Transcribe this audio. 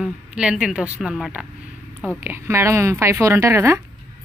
Length ఇంత వస్తుంది అనమాట. ఓకే మేడం, 5'4" ఉంటారు కదా?